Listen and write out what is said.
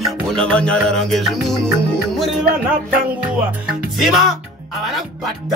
Una vanyarara ngezvimumumu, muri vanhapfanguwa dzima havana kubhadhara.